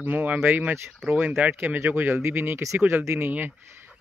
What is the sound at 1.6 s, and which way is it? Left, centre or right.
Speech, right.